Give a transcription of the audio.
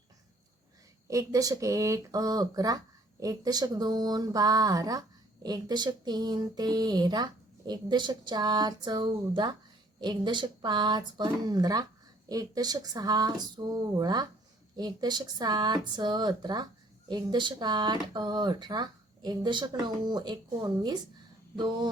1 दशक 1 11, 1 दशक 2 12, 1 दशक 3 13, 1 दशक 4 14, 1 दशक 5 15, 1 दशक 6 16, 1 दशक 7 17, 1 दशक 8 18, 1 दशक 9 19, 2.